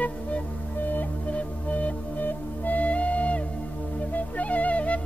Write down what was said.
(no speech)